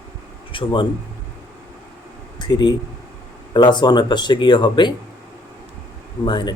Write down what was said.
সমান 3 প্লাস 1 ওই পাশে গিয়ে হবে মাইনাস।